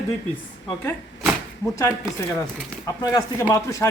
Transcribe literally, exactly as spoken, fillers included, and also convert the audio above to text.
দুই পিস, ওকে, মোট চার পিস এখানে আছে। আপনার কাছ থেকে মাত্র ষাট।